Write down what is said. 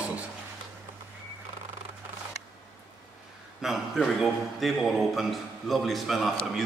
Now, there we go. They've all opened. Lovely smell off of them.